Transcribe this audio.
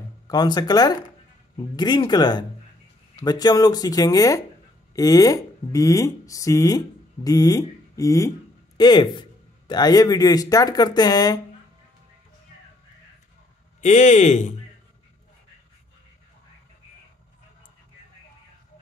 कौन सा colour? Green colour. बच्चों हम लोग सीखेंगे A B C D E F। तो आइए वीडियो स्टार्ट करते हैं। A।